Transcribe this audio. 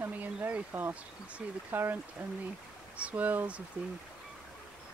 Coming in very fast. You can see the current and the swirls of the